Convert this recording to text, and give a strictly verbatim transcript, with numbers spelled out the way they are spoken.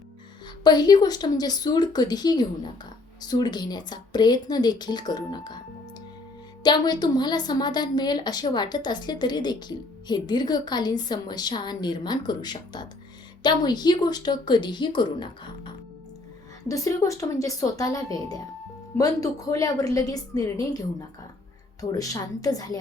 पहिली गोष्ट म्हणजे सूड कधीही घेऊ नका. सूड घेण्याचा प्रयत्न देखील करू नका. त्यामुळे तुम्हाला समाधान मिळेल असे वाटत असले तरी देखील हे दीर्घकालीन समस्या निर्माण करू शकतात. त्यामुळे ही गोष्ट कधीही करू नका. दुसरी गोष्ट म्हणजे स्वतःला वेळ द्या. मन दुखवल्यावर लगेच निर्णय घेऊ नका. थोडं शांत झाल्या.